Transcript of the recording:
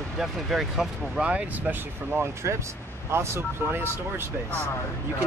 Definitely very comfortable ride, especially for long trips. Also, plenty of storage space. You can